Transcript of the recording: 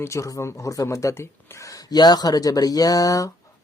নিচে হরফে মাদ্দাতে। ইয়া খরা জবর ইয়া।